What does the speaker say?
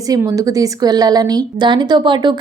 ముందుకు తీసుకువెళ్లాలని, దానితో పాటు.